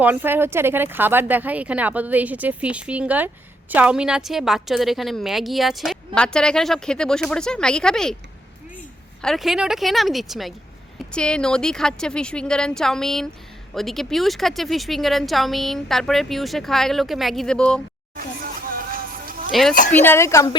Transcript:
Bonfire হচ্ছে। আর এখানে খাবার দেখাই, এখানে আপাতত এসেছে fish finger, chowmein আছে, বাচ্চাদের এখানে ম্যাগি আছে। বাচ্চারা এখানে সব খেতে বসে পড়েছে। ম্যাগি খাবে? আরে খেয়ে নে, ওটা খেয়ে না, আমি দিচ্ছি ম্যাগি। দিচ্ছে নদী খাচ্ছে fish finger and chowmein, ওদিকে পিয়ুষ খাচ্ছে fish finger and chowmein. তারপরে পিয়ুষে খাওয়া গেলে ওকে ম্যাগি দেবো। এখানে স্পিনারের।